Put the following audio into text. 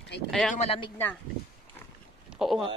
Ay, medyo malamig na. Oo nga.